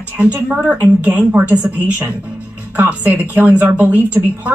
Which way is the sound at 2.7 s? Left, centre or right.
Right.